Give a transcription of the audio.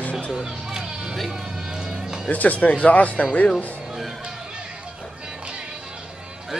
Shit to it. You think? It's just an exhaust and wheels. Yeah. I